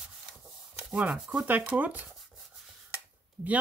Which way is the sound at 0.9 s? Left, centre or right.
Right.